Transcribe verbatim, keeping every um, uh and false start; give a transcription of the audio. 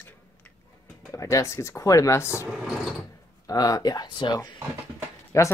My desk is quite a mess. Uh, yeah, so, got some.